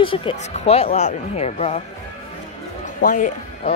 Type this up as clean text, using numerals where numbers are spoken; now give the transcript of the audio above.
Music is quite loud in here, bro. Quite